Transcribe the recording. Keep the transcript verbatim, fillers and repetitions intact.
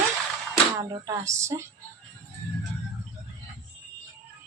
আলোটা আসছে।